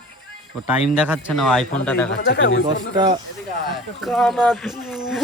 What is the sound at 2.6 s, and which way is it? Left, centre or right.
Speech, centre.